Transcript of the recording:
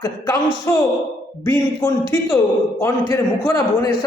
কাংস বিনকণ্ঠিত কণ্ঠের মুখরা বোনের।